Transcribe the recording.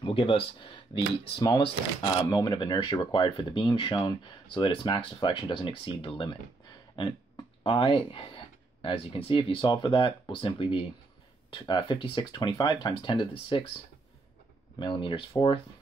Will give us the smallest moment of inertia required for the beam shown so that its max deflection doesn't exceed the limit. And I, as you can see, if you solve for that, will simply be 5625 times 10 to the 6 millimeters fourth.